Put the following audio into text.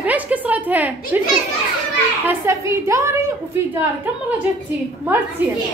ليش كسرتها؟ بالكسرة. هسه في داري وفي داري كم مرة جتي؟ مرتين.